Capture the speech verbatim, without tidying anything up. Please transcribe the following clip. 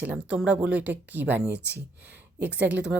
তোমরা বলো এটা কী বানিয়েছি এক্স্যাক্টলি তোমরা।